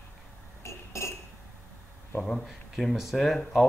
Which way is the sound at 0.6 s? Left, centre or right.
Left.